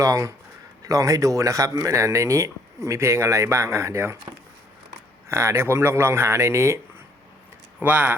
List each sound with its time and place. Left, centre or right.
0.0 s speech: right
5.3 s speech: right
7.8 s speech: right